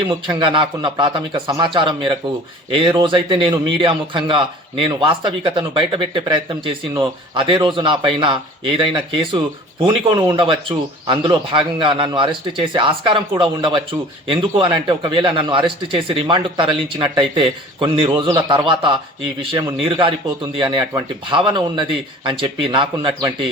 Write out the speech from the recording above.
ముఖ్యంగా నాకున్న ప్రాథమిక సమాచారం మేరకు ఏ రోజైతే నేను మీడియా ముఖంగా నేను వాస్తవికతను బయటపెట్టే ప్రయత్నం చేసినో అదే రోజు నా పైన ఏదైనా కేసు పూనుకొని ఉండవచ్చు, అందులో భాగంగా నన్ను అరెస్ట్ చేసే ఆస్కారం కూడా ఉండవచ్చు. ఎందుకు అని అంటే ఒకవేళ నన్ను అరెస్ట్ చేసి రిమాండ్కు తరలించినట్టయితే కొన్ని రోజుల తర్వాత ఈ విషయం నీరుగారిపోతుంది అనేటువంటి భావన ఉన్నది అని చెప్పి నాకున్నటువంటి.